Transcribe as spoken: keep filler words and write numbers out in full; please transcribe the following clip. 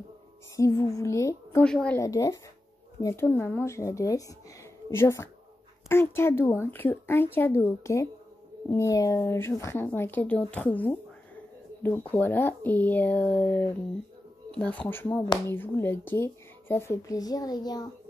Si vous voulez, quand j'aurai la deux F, bientôt normalement j'ai la deux S, j'offre un cadeau, hein, que un cadeau, ok? Mais euh, j'offre un cadeau entre vous. Donc voilà, et euh, bah franchement, abonnez-vous, likez, ça fait plaisir les gars.